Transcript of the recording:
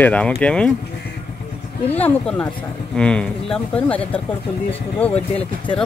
ఆమెకేమి? ఇల్లు అమ్ముకున్నారు సార్. ఇల్లు అమ్ముకొని మరి ఇద్దరు కొడుకులు తీసుకుర్రు, వడ్డీలకు ఇచ్చారు.